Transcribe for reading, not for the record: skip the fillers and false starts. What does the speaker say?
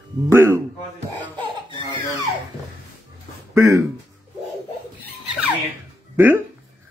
Boo. Boo. Boo.